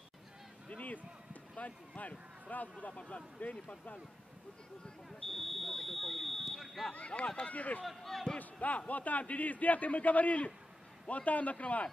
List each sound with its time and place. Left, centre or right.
0.7 s a sound: left
1.6 s speech: left
2.9 s speech: left
3.3 s speech: left
5.3 s smoke detector: centre
6.9 s speech: left
7.5 s speech: left
7.8 s speech: centre
8.4 s speech: left